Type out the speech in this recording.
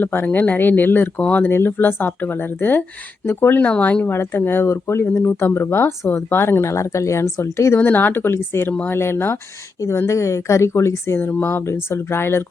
பாருங்கள், நிறைய நெல் இருக்கும். அந்த நெல் ஃபுல்லாக சாப்பிட்டு வளருது. இந்த கோழி நான் வாங்கி வளர்த்தேங்க. ஒரு கோழி வந்து 150 ரூபா. ஸோ அது பாருங்கள் நல்லா இருக்கா இல்லையான்னு சொல்லிட்டு. இது வந்து நாட்டுக்கோழிக்கு சேருமா இல்லைன்னா இது வந்து கறி கோழிக்கு சேருமா அப்படின்னு சொல்லி பிராய்லர்.